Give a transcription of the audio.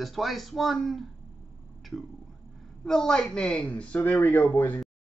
Twice. 1, 2. The Lightning. So there we go, boys and